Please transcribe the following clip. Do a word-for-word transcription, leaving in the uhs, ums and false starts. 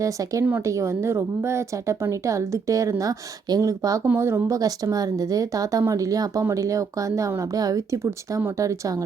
Second மொட்டைக்கு வந்து ரொம்ப சேட்டை பண்ணிவிட்டு அழுதுகிட்டே இருந்தான். எங்களுக்கு பார்க்கும்போது ரொம்ப கஷ்டமாக இருந்தது. தாத்தா மடியிலையும் அப்பா மடியிலையும் உட்காந்து அவனை அப்படியே அழுத்தி பிடிச்சி தான் மொட்டை அடித்தாங்க.